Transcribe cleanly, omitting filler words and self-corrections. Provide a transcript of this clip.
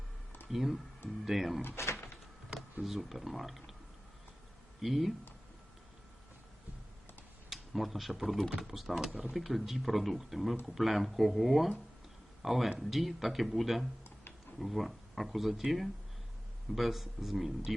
In dem Supermarkt. І можна ще продукти поставити. Артикль die Produkte. Ми купляємо кого, але die так і буде в акузативі без змін. Die.